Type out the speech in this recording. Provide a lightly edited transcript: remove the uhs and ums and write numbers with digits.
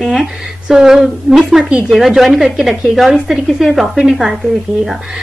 हैं। सो मिस मत कीजिएगा, ज्वाइन करके रखिएगा और इस तरीके से प्रॉफिट निकाल के रखिएगा।